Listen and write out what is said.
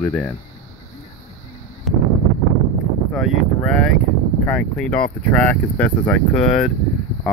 It in. So I used a rag, kind of cleaned off the track as best as I could.